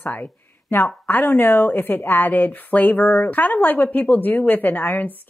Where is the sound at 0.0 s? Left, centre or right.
Left.